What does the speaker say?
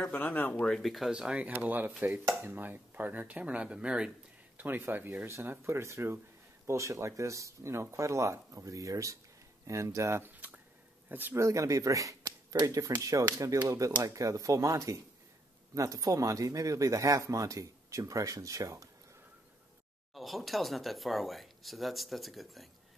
But I'm not worried because I have a lot of faith in my partner. Tamara and I have been married 25 years, and I've put her through bullshit like this, you know, quite a lot over the years. And it's really going to be a very, very different show. It's going to be a little bit like the Full Monty. Not the Full Monty. Maybe it'll be the Half Monty Jimpressions show. Well, the hotel's not that far away, so that's a good thing.